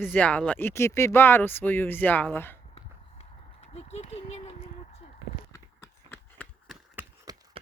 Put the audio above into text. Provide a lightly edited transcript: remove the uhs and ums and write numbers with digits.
Взяла, і капібару свою взяла. Ви тільки Ніна не мочи.